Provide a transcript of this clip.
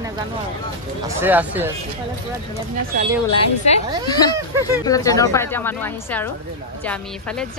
নাজানো আৰু। আছে, আছে, আছে। এইফালে পুৰা ধুনীয়া ধুনীয়া ছোৱালী ওলাই আহিছে। এইফালে ট্ৰেইনৰ পৰা এতিয়া মানুহ আহিছে আৰু এতিয়া আমি এইফালে।